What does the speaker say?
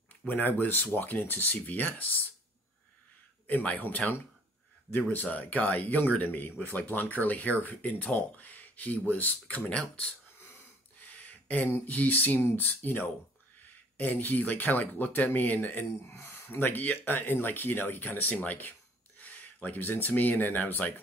When I was walking into CVS in my hometown, there was a guy younger than me with like blonde curly hair and tall. He was coming out. And he seemed, you know, and he like kind of like looked at me and like, yeah, and like, you know, he kind of seemed like he was into me. And then I was like,